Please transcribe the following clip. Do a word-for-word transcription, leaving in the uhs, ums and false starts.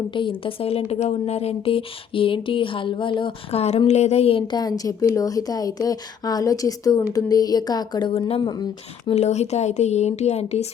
ఉంటే ఇంత సైలెంట్గా ఉన్నారేంటి, ఏంటి హల్వాలో కారం లేదా ఏంటా అని చెప్పి లోహిత అయితే ఆలోచిస్తూ ఉంటుంది. ఇక అక్కడ ఉన్న లోహిత అయితే ఏంటి ఆంటీ?